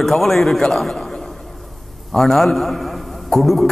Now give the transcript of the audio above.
கவலை இருக்கலாம். ஆனால் கொடுக்க